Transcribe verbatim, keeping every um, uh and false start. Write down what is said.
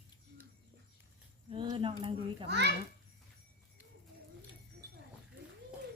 เออน้องนางดุยกลับมาเนาะ